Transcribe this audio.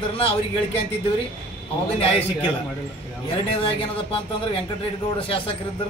ಅವ್ರಿಗೆ ಹೇಳಿಕೆ ಅಂತಿದ್ದೀವಿ ರೀ, ಅವಾಗ ನ್ಯಾಯ ಸಿಕ್ಕಿಲ್ಲ. ಎರಡನೇದಾಗಿ ಏನದಪ್ಪ ಅಂತಂದ್ರೆ ವೆಂಕಟರೆಡ್ಡಿ ಗೌಡ ಶಾಸಕರಿದ್ದರು.